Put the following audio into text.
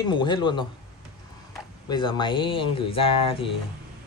Mù hết luôn rồi. Bây giờ máy anh gửi ra thì.